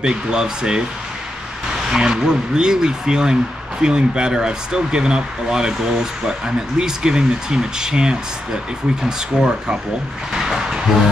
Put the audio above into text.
Big glove save. And we're really feeling better. I've still given up a lot of goals, but I'm at least giving the team a chance that if we can score a couple.